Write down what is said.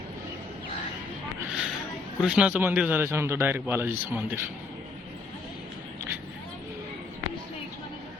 कृष्णाचं मंदिर झाल्याच्या नंतर डायरेक्ट बालाजीचं मंदिर.